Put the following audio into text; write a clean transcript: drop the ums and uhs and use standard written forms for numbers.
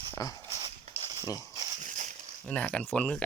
เอา นี่ หน้ากันฝนคือกัน